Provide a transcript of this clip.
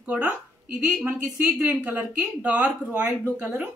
కూడా ఇది మనకి sea green colour కి dark royal blue colour.